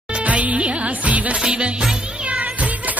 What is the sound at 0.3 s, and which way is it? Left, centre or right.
Music, right.